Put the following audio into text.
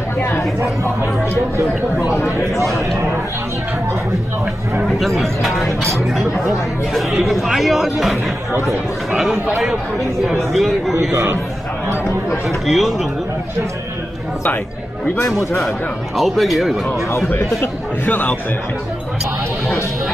괜찮네. 이게 fire하지 않아? 맞아. 말은 fire pulled인데 우리가 그러니까 그냥 귀여운 정도? Ribeye. Ribeye 뭐 잘 알잖아. 아웃백이에요, 이건. 어, 아웃백. 이건 아웃백.